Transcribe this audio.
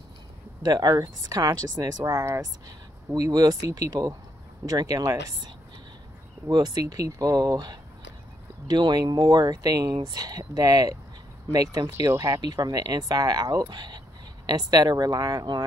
The earth's consciousness rise, we will see people drinking less. We'll see people doing more things that make them feel happy from the inside out instead of relying on